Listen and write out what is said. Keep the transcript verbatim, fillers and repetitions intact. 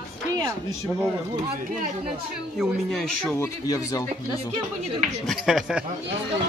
Ищем новых друзей. И у меня еще вот я взял внизу. С кем вы не дружите?